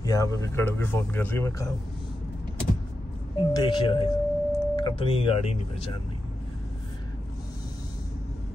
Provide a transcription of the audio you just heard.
यहाँ पे भी खड़े होके फ़ोन कर रही हूँ मैं, कहाँ हूँ। देखिए भाई साहब, अपनी गाड़ी नहीं पहचान रही।